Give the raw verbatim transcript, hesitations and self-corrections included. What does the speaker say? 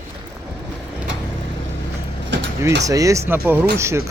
Дивіться, є на погрузчик.